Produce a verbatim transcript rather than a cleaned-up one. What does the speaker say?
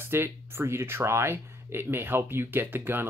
It for you to try. It may help you get the gun.